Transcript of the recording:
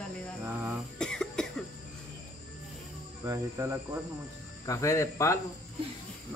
Ajá. Pues así está la cosa, mucho. Café de palo.